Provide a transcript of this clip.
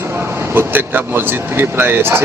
প্রত্যেকটা মসজিদ থেকে প্রায় এসছে।